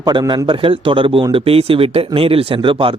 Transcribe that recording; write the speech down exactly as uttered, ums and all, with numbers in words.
படும் நண்பர்கள் தொடர்பு கொண்டு பேசிவிட்டு நேரில் சென்று பார்த்து.